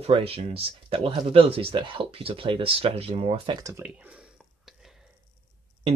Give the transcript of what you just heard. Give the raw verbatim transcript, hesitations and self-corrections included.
Corporations that will have abilities that help you to play this strategy more effectively. In